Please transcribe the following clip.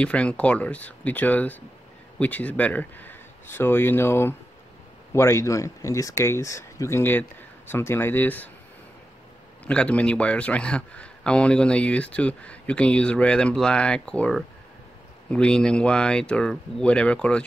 Different colors, which is better, so you know what are you doing. In this case, you can get something like this. I got too many wires right now. I'm only gonna use two. You can use red and black, or green and white, or whatever colors.